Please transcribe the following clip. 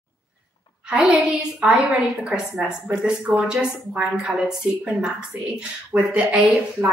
Hi ladies, are you ready for Christmas with this gorgeous wine-coloured sequin maxi with the A-line